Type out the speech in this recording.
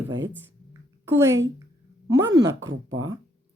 Олівець, клей, манна крупа.